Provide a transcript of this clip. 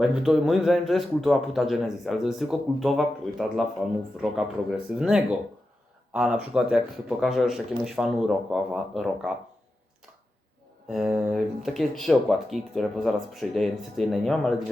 Bo jakby to, moim zdaniem to jest kultowa płyta Genesis, ale to jest tylko kultowa płyta dla fanów rocka progresywnego. A na przykład jak pokażesz jakiemuś fanu rocka takie trzy okładki, które zaraz przyjdę, ja niestety jednej nie mam, ale dwie.